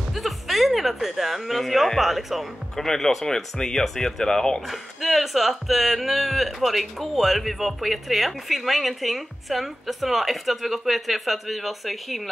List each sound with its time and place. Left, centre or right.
0.1 s speech: centre
2.7 s speech: centre
4.6 s speech: centre